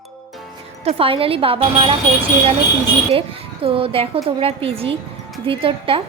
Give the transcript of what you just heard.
তো ফাইনালি বাবা মারা পৌঁছে গেল পিজিতে। তো দেখো তোমরা পিজি ভিতরটা।